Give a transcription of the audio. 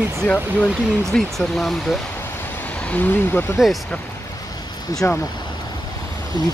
Inizia Juventini in Switzerland in lingua tedesca, diciamo, in